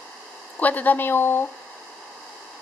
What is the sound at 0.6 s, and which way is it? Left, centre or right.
Speech, left.